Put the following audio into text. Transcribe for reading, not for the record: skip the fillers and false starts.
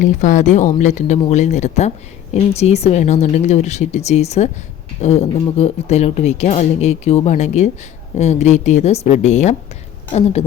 Leaf ആദ്യം ഓംലെറ്റിന്റെ മുകളിൽ നിരത്താം. ഇനി ചീസ് വേണമെന്നുണ്ടെങ്കിൽ ഒരു ഷീറ്റ് ചീസ് നമുക്ക് ഇതിലോട്ട് വയ്ക്കാം. അല്ലെങ്കിൽ ക്യൂബാണെങ്കിൽ ഗ്രേറ്റ് ചെയ്ത് സ്പ്രെഡ് ചെയ്യാം. എന്നിട്ട്.